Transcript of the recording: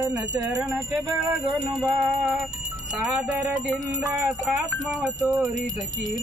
ಚರಣಕ್ಕೆ ಬೆಳಗೊನು ಬಾ. ಸಾದರದಿಂದ ಸಾತ್ಮವ ತೋರಿದ.